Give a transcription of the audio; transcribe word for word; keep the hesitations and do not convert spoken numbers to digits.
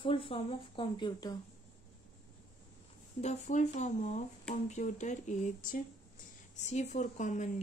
Full form of computer. The full form of computer is C for common.